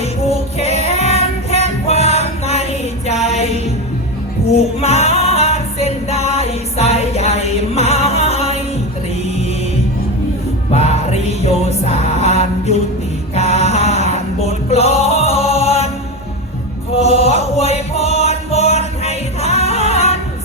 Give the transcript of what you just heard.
ผูกแขนแทนความในใจ ผูกมา เส้นได้สายใหญ่ไมตรี ปริโยสารยุติการบทกลอน ขออวยพรวอนให้ท่าน